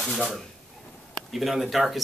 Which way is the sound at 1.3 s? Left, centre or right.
Centre.